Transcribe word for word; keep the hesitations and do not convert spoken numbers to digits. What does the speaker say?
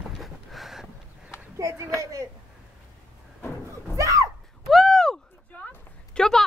Kenzie, wait, wait. Woo! Jump off.